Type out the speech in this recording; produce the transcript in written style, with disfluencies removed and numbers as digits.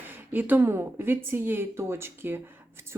І тому від цієї точки в цю